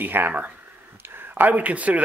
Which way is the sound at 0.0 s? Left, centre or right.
Right.